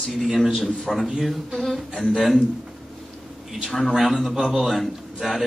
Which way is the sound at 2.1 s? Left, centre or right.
Centre.